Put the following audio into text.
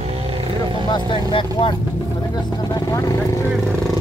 Beautiful Mustang Mach 1. I think this is a Mach 1 or Mach 2.